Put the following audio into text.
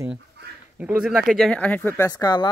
Sim. Inclusive naquele dia a gente foi pescar lá.